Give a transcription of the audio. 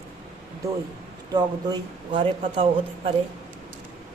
দই, টক দই ঘরে পাতাও হতে পারে।